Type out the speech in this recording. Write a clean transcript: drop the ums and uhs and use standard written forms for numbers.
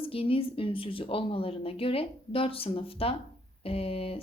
Geniz ünsüzü olmalarına göre 4 sınıfta.